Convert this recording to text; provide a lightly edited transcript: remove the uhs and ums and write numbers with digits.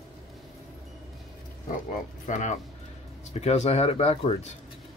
Oh, well, found out it's because I had it backwards.